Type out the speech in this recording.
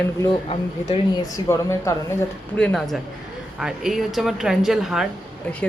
গুলো আমি ভেতরে নিয়ে এসেছি গরমের কারণে, যাতে পুড়ে না যায়। আর এই হচ্ছে আমার ট্র্যাঞ্জেল হার। সে।